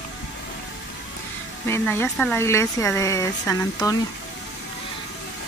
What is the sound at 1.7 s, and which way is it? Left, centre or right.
Speech, centre.